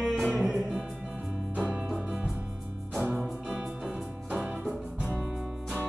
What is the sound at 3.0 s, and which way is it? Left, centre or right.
Music, right.